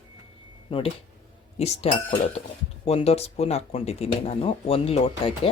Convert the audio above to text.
ನೋಡಿ, ಇಷ್ಟೇ ಹಾಕ್ಕೊಳ್ಳೋದು. 1.5 ಸ್ಪೂನ್ ಹಾಕ್ಕೊಂಡಿದ್ದೀನಿ ನಾನು ಒಂದು ಲೋಟಕ್ಕೆ.